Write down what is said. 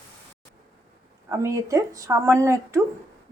আমি এতে সামান্য একটু।